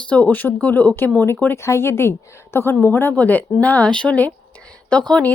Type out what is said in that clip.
ওষুধগুলো ওকে মনে করে খাইয়ে দিই। তখন মোহনা বলে, না আসলে। তখনই।